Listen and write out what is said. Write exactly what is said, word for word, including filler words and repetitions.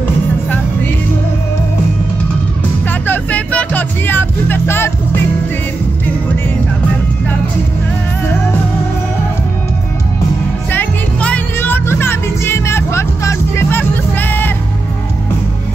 Ça, ça fait peur. Ça te fait peur quand il n'y a plus personne pour t'écouter, pour t'épauler, t'as perdu ta petite sœur. C'est qui croit une en ton amitié, mais à toi, toi, tu sais pas ce que c'est.